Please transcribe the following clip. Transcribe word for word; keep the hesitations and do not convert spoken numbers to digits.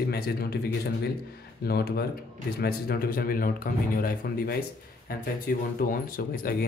Message notification will not work. This message notification will not come in your iPhone device. And friends, you want to on, so guys, again.